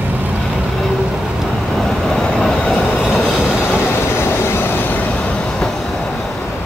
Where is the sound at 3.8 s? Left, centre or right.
Left.